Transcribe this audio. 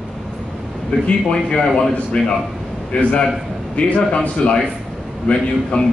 The key point here I want to just bring up is that data comes to life when you